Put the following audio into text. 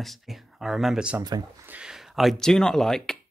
I remembered something. I do not like